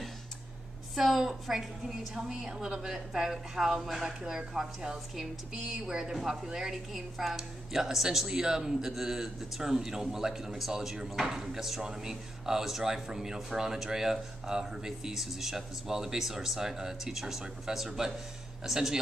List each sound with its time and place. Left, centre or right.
0.9 s a woman's voice: centre